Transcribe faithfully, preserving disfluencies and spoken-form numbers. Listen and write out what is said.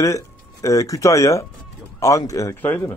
E, Kütahya, Ank e, Kütahya değil mi?